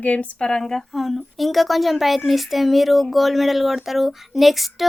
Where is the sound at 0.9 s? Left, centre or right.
Centre.